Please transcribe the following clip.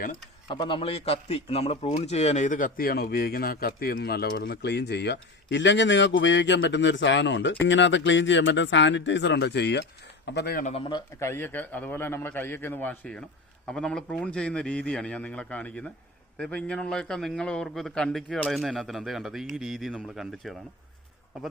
അപ്പം നമ്മൾ ഈ കത്തി നമ്മൾ പ്രൂൺ ചെയ്യാൻ ഏത് കത്തിയാണ് ഉപയോഗിക്കുന്നത്, ആ കത്തി ഒന്ന് നല്ലപോലെ ഒന്ന് ക്ലീൻ ചെയ്യുക. ഇല്ലെങ്കിൽ നിങ്ങൾക്ക് ഉപയോഗിക്കാൻ പറ്റുന്ന ഒരു സാധനമുണ്ട്, ഇങ്ങനെ അത് ക്ലീൻ ചെയ്യാൻ പറ്റുന്ന സാനിറ്റൈസർ ഉണ്ട്, ചെയ്യുക. അപ്പോൾ അതേ കണ്ടോ, നമ്മുടെ കൈയൊക്കെ അതുപോലെ നമ്മുടെ കൈയൊക്കെ ഒന്ന് വാഷ് ചെയ്യണം. അപ്പോൾ നമ്മൾ പ്രൂൺ ചെയ്യുന്ന രീതിയാണ് ഞാൻ നിങ്ങളെ കാണിക്കുന്നത്. ഇപ്പോൾ ഇങ്ങനെയുള്ളതൊക്കെ നിങ്ങൾ ഓർക്കും ഇത് കണ്ടിക്ക് കളയുന്നതിനകത്തിന് അതേ കണ്ടത് ഈ രീതി നമ്മൾ കണ്ടിച്ച് കളയണം. അപ്പോൾ.